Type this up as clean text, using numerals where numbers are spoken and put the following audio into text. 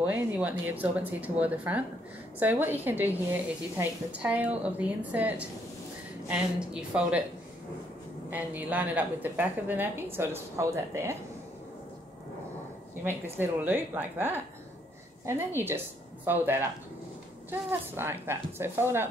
And you want the absorbency toward the front. So what you can do here is you take the tail of the insert and you fold it and you line it up with the back of the nappy. So I'll just hold that there. You make this little loop like that, and then you just fold that up just like that. So fold up.